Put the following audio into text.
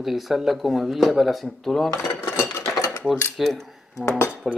Utilizarla como hebilla para cinturón, porque vamos por la